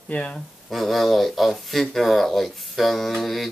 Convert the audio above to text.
Yeah. And then, like, I was teaching at like 70.